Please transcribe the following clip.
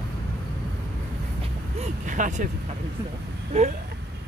Capace di fare.